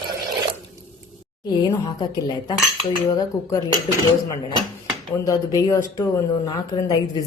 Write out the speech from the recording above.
ಏನು ಹಾಕೋಕ್ಕಿಲ್ಲ, ಆಯಿತಾ? ಸೊ ಇವಾಗ cooker lid close ಮಾಡೋಣ. ಒಂದು ಅದು ಬೇಯುವಷ್ಟು ಒಂದು 4ರಿಂದ 5.